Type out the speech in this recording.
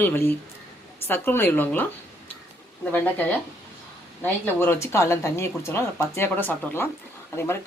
வலி, சர்க்கரை நோய் உள்ளவங்களாம் இந்த வெண்டைக்காயை நைட்டில் ஊற வச்சு காலைல தண்ணியை குடிச்சிடலாம். பச்சையாக கூட சாப்பிட்டு வரலாம். அதே மாதிரி.